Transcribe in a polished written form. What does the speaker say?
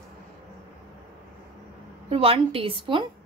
ഒരു 1 ടീസ്പൂൺ.